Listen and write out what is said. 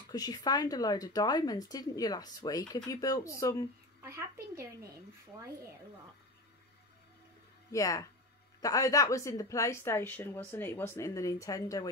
Because you found a load of diamonds, didn't you, last week? Have you built some? I have been doing it in Flight a lot. Yeah. That was in the PlayStation, wasn't it? It wasn't in the Nintendo.